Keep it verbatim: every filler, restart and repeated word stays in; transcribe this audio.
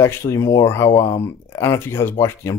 Actually more how, um, I don't know if you guys watched the